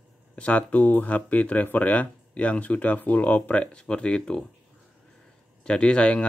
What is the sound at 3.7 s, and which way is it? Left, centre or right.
Speech, centre.